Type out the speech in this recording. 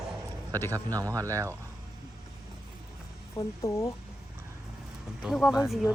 สวัสดีครับพี่น้องมาฮอดแล้ว ฝนตก ฝนตก นึกว่าเพิ่นสิหยุด